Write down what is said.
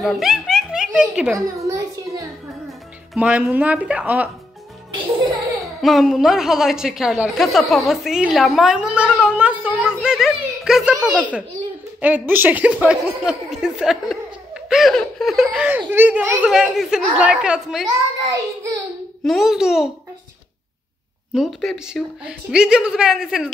Bik bik bik bik gibi. Anne onlar şöyle yaparlar. Maymunlar bir de maymunlar halay çekerler. Kasap havası illa. Maymunların olmazsa olmazı nedir? Kasap havası. Evet, bu şekilde maymunlar gezerler. Videomuzu beğendiyseniz like atmayı. Ne oldu? Ne oldu be, bir şey yok. Videomuzu beğendiyseniz